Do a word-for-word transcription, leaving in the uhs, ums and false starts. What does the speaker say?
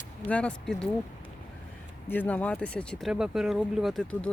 Зараз піду дізнаватися, чи треба перероблювати ту.